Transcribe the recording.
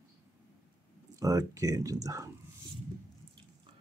Okey, macam tu.